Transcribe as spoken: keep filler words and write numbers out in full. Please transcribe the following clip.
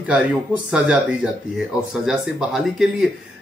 अधिकारियों को सजा दी जाती है और सजा से बहाली के लिए।